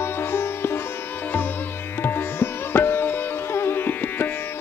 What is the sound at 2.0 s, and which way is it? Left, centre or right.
Sitar, left.